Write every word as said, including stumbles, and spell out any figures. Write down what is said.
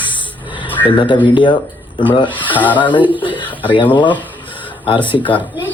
ഇന്നത്തെ വീഡിയോ നമ്മളെ കാറാണ്, അറിയാമല്ലോ, R C car.